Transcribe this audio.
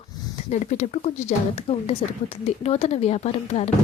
నడిపేటప్పుడు కొంచెం జాగ్రత్తగా ఉంటే సరిపోతుంది. నూతన వ్యాపారం ప్రారంభించ.